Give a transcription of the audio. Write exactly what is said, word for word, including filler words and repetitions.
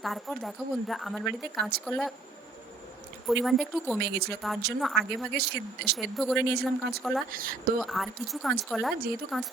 তারপর দেখো বন্ধুরা, আমার বাড়িতে কাঁচকলা পরিমাণটা একটু কমে গেছিলো, তার জন্য আগে ভাগে সেদ্ধ করে নিয়েছিলাম কাঁচকলা। তো আর কিছু কাঁচকলা, যেহেতু কাঁচ।